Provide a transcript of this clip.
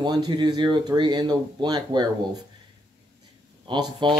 12203 in the Black Werewolf. Also followed.